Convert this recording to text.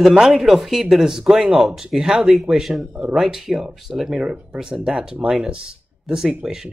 The magnitude of heat that is going out, you have the equation right here. So let me represent that minus this equation.